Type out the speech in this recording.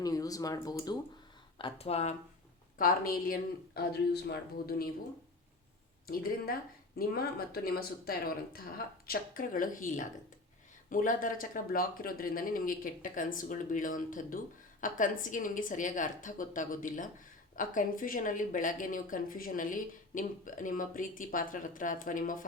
ನೀವು ಯೂಸ್ ಮಾಡಬಹುದು, ಅಥವಾ ಕಾರ್ನೇಲಿಯನ್ ಆದರೂ ಯೂಸ್ ಮಾಡಬಹುದು ನೀವು. ಇದರಿಂದ ನಿಮ್ಮ ಮತ್ತು ನಿಮ್ಮ ಸುತ್ತ ಇರೋರಂತಹ ಚಕ್ರಗಳು ಹೀಲ್ ಆಗುತ್ತೆ. ಮೂಲಾಧಾರ ಚಕ್ರ ಬ್ಲಾಕ್ ಇರೋದ್ರಿಂದನೇ ನಿಮಗೆ ಕೆಟ್ಟ ಕನಸುಗಳು ಬೀಳುವಂಥದ್ದು. ಆ ಕನಸಿಗೆ ನಿಮಗೆ ಸರಿಯಾಗಿ ಅರ್ಥ ಗೊತ್ತಾಗೋದಿಲ್ಲ. ಆ ಕನ್ಫ್ಯೂಷನಲ್ಲಿ ಬೆಳಗ್ಗೆ ನೀವು ಕನ್ಫ್ಯೂಷನಲ್ಲಿ ನಿಮ್ಮ ಪ್ರೀತಿ ಪಾತ್ರರ ಹತ್ರ ಅಥವಾ ನಿಮ್ಮ.